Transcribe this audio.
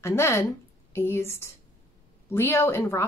And then I used Leo and